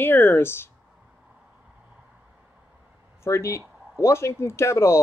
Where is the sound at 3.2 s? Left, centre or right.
Left.